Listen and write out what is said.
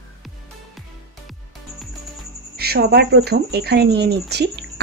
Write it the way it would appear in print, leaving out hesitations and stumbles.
সবার প্রথম এখানে নিয়ে নিচ্ছি।